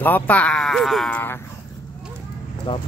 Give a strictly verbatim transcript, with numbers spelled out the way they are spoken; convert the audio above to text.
धपा।